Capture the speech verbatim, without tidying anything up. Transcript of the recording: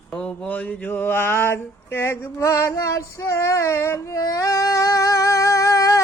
ও বন্ধু আর একবার আসে রে।